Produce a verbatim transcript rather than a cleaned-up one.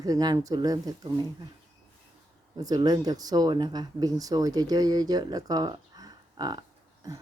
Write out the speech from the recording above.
คืองานสุดเริ่มจากตรงนี้ค่ะ คุณสุเริ่มจากโซ่นะคะ บิงโซ่เยอะๆเยอะๆแล้วก็